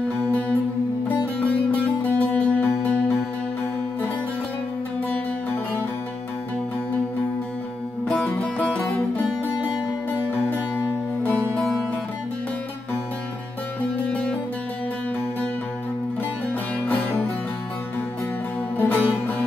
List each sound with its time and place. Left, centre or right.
0.2 s music: centre
1.7 s music: centre
8.1 s music: centre
18.8 s music: left